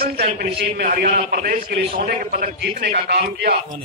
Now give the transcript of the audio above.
Championship में हरियाणा प्रदेश के लिए सोने के पदक जीतने का काम किया।